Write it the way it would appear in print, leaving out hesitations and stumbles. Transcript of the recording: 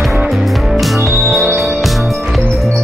(no speech)